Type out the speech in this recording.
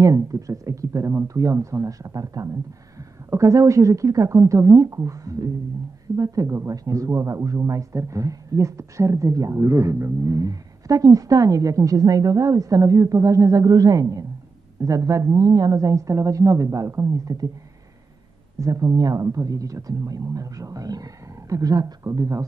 Przez ekipę remontującą nasz apartament. Okazało się, że kilka kątowników, chyba tego właśnie słowa użył majster, jest przerdzewiałych. Rozumiem. W takim stanie, w jakim się znajdowały, stanowiły poważne zagrożenie. Za 2 dni miano zainstalować nowy balkon. Niestety zapomniałam powiedzieć o tym mojemu mężowi. Tak rzadko bywa.